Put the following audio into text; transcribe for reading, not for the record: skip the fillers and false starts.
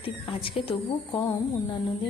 আজকে তবু কম, অন্যান্য দিন।